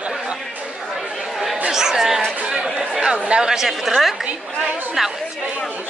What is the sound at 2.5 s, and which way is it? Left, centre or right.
Chatter, centre.